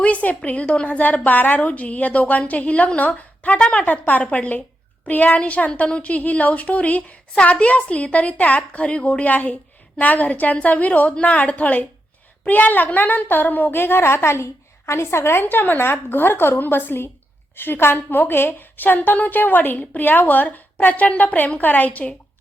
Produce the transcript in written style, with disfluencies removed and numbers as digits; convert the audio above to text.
24 April 2012 रोजी या दोघांचेही लग्न थाटामाटात पार पडले. प्रिया आणि शांतनूची ही लव्ह स्टोरी साधी असली तरी त्यात खरी गोडी आहे. ना घरच्यांचा विरोध ना अडथळे. प्रिया लग्नानंतर मोघे घरात आली आणि सगळ्यांच्या मनात घर करून बसली. श्रीकांत मोघे, शंतनूचे वडील, प्रियावर प्रचंड प्रेम करायचे.